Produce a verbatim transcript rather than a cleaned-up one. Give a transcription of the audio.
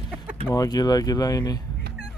Mau gila-gila ini.